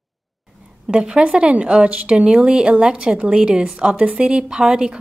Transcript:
The president urged the newly elected leaders of the city party.